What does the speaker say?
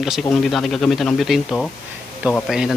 Kasi kung hindi natin gagamitan ng butane to, ito, papainitan.